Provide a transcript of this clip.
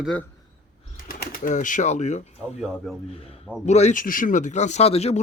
De şey alıyor. Alıyor abi, alıyor ya. Vallahi. Burayı hiç düşünmedik lan. Sadece.